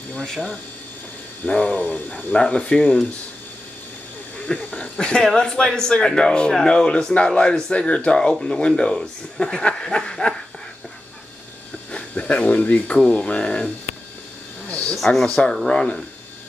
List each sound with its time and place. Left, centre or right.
1.4 s speech: left
4.5 s a sound: left
4.9 s speech: centre
11.9 s speech: left
14.7 s a sound: centre
15.0 s speech: centre